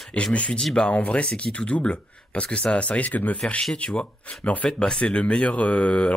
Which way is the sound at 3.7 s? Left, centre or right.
Left.